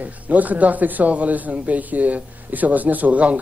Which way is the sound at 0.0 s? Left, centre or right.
Right.